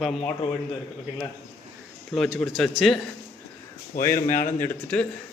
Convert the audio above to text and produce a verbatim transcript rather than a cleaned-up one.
இப்போ மோட்ரு ஓடி தான் இருக்குது, ஓகேங்களா? ஃபுல்லாக வச்சு குடிச்சாச்சு. ஒயர் மேலேருந்து எடுத்துகிட்டு.